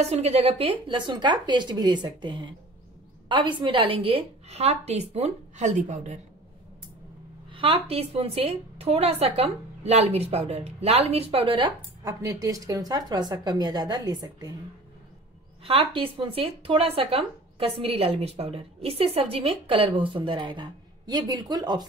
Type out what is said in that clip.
लहसुन के जगह पे लहसुन का पेस्ट भी ले सकते हैं। अब इसमें डालेंगे हाफ टी स्पून हल्दी powder, half teaspoon से थोड़ा सा कम लाल मिर्च पाउडर। लाल मिर्च पाउडर आप अपने टेस्ट के अनुसार थोड़ा सा कम या ज्यादा ले सकते हैं। हाफ टी स्पून से थोड़ा सा कम कश्मीरी लाल मिर्च पाउडर। इससे सब्जी में कलर बहुत सुंदर आएगा। ये बिल्कुल ऑप्शनल।